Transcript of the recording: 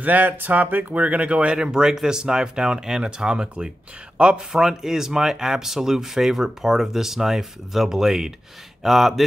That topic, we're going to go ahead and break this knife down anatomically. Up front is my absolute favorite part of this knife, the blade. This